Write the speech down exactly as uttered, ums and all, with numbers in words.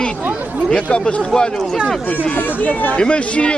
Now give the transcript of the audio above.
Яка би схвалювала ці події. І ми всі.